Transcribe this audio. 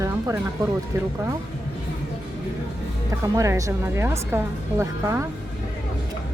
Джемпери на короткий рукав. Така мережевна в'язка, легка.